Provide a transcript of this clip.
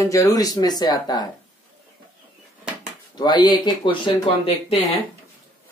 जरूर इसमें से आता है। तो आइए एक एक क्वेश्चन को हम देखते हैं।